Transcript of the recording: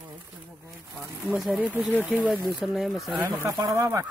मसरी टूट गइल ठीक बा, दूसर नया मसरी। कपड़वा बा।